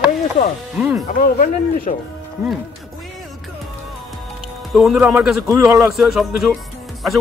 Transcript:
তো বন্ধুরা, আমার কাছে খুবই ভালো লাগছে সব কিছু। আশা।